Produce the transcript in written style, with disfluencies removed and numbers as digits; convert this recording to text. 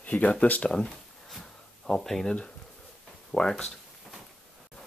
He got this done, all painted, waxed.